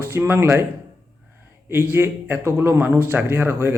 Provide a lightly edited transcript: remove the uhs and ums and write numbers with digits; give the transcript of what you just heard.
পশ্চিমবাংলায় এই যে এতগুলো মানুষ চাকরিহারা হয়ে।